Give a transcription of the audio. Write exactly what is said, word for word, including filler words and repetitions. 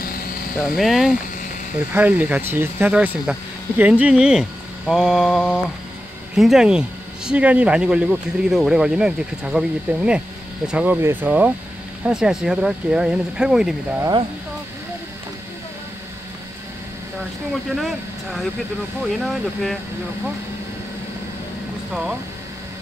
그 다음에 우리 파일리 같이 세팅하도록 하겠습니다. 이렇게 엔진이 어, 굉장히 시간이 많이 걸리고 길들이기도 오래 걸리는 그 작업이기 때문에 그 작업에 대해서 하나씩 하나씩 하도록 할게요. 얘는 지금 팔공일입니다. 자, 시동 걸 때는 자, 옆에 들어놓고 얘는 옆에 올려놓고 부스터.